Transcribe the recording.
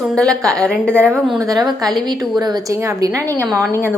சுண்டலை 2 தடவை 3 தடவை கழுவிட்டு ஊற வச்சிங்க அப்படின்னா நீங்கள் மார்னிங் அந்த